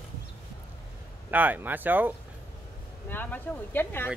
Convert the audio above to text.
Rồi mã số. Mã số 19 hả?